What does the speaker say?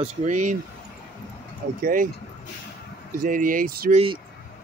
Green. Okay. Is 88th Street.